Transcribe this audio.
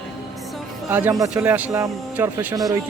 আজ আমরা চলে আসলাম চরফ্যাশনের।